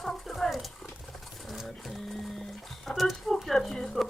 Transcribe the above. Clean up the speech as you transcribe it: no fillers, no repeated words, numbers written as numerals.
Tam chcę wejść. A to jest fuksja ci jest to.